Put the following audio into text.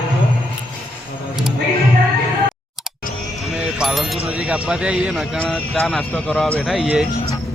અમે પાલનપુર નજીક આપવા જઈએ ને, કારણ ચા નાસ્તો કરવા બેઠા છીએ.